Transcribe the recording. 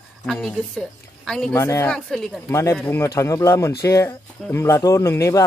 आंनि गोसो, आंनि गोसोजों आं सोलिगोन। माने बुंनो थाङोब्ला मोनसे होमब्लाथ' नोंनिबो।